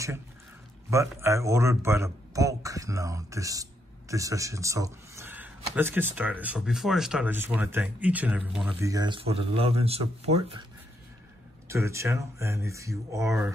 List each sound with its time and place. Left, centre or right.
1.2 s a man's voice: centre
11.7 s a man's voice: centre